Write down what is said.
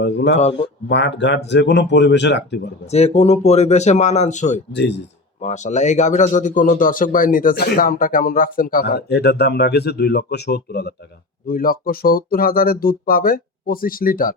এগুলা মাঠ ঘাট যে কোনো পরিবেশে রাখতে পারবে, যে কোনো পরিবেশে মানানসই। জি জি জি। মাশাআল্লাহ। এই গাভীটা যদি কোনো দর্শক ভাই নিতে চায় দামটা কেমন রাখছেন কাকা? আর এটার দাম রাখেছে 2,70,000 টাকা। 2,70,000-এর দুধ পাবে 25 লিটার।